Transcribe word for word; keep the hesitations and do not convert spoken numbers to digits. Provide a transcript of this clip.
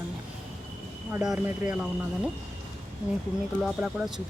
ఆ డార్మేటరీ ఎలా ఉన్నదని మీకు మీకు లోపల కూడా చూపి.